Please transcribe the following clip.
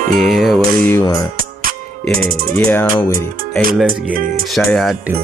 Yeah, what do you want? Yeah, I'm with it. Hey, let's get it. Show you how I do.